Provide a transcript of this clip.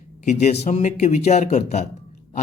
की जे सम्यक विचार करतात.